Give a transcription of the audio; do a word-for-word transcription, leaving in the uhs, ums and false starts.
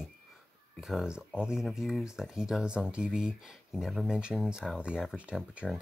Because all the interviews that he does on T V, he never mentions how the average temperature in